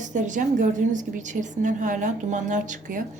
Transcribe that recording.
Göstereceğim. Gördüğünüz gibi içerisinden hala dumanlar çıkıyor.